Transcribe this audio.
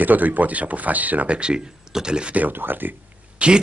Και τότε ο ιππότης αποφάσισε να παίξει το τελευταίο του χαρτί.